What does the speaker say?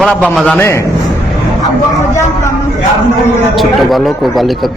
আব্বা আম্মা জানে? ছোট্ট বালক ও বালিকা।